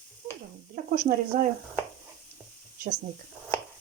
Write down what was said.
Також нарізаю часник.